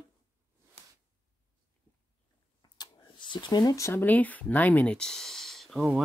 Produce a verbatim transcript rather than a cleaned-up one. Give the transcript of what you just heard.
Six minutes, I believe. Nine minutes. Oh wow.